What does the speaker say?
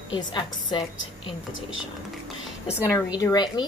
is accept invitation. It's going to redirect me